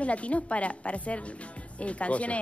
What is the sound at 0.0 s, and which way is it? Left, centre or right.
Speech, left.